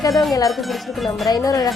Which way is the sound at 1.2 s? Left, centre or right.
Left.